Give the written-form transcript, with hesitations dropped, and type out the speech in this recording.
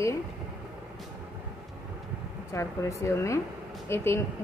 4 कुर्सियों में ये 3।